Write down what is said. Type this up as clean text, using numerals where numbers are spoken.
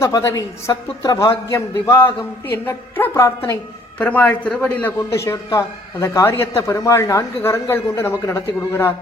பதவி, சத்புத்திர பாக்கியம், விவாகம், எண்ணற்ற பிரார்த்தனை பெருமாள் திருவடியில கொண்டு சேர்த்தா அந்த காரியத்தை பெருமாள் 4 கரங்கள் கொண்டு நமக்கு நடத்தி கொடுக்கிறார்.